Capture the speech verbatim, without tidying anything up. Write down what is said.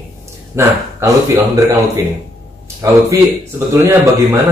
Nah, Kang Lutfi, langsung dari Kang Lutfi nih. Kang Lutfi, sebetulnya bagaimana